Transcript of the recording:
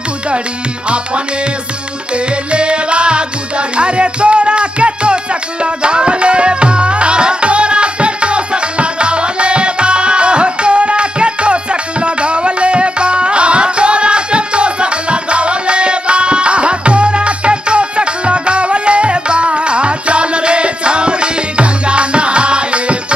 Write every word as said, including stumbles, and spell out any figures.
गुदड़ी। अपने सूते लेवा गुदड़ी। अरे तोरा के तो सक लगावले बा। अरे तोरा के तोसक लगावले बा। ओह तोरा के तो सक लगावले बा। आहा तोरा के तोसक लगावले बा। आहा तोरा के तो सक लगावले बा। चल रे छौड़ी गंगा नहाए।